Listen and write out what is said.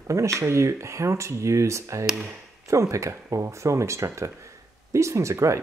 I'm going to show you how to use a film picker or film extractor. These things are great.